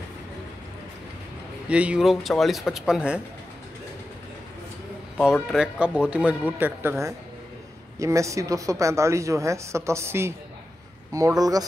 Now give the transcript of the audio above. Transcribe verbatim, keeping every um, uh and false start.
ये यूरो चवालीस पचपन है, पावर ट्रैक का बहुत ही मजबूत ट्रैक्टर है। ये मैसी दो सौ पैंतालीस जो है सतासी मॉडल का।